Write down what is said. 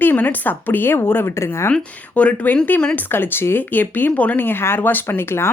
Minutes அப்படியே ஊற விட்டுருங்க. ஒரு 20 மினிட்ஸ் கழித்து எப்பயும் போல் நீங்கள் ஹேர் வாஷ் பண்ணிக்கலாம்.